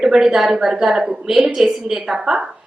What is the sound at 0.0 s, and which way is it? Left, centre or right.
A woman's voice, right.